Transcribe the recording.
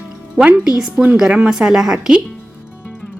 1 tea spoon garam masala hockey.